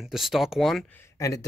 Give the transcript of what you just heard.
the stock one, and it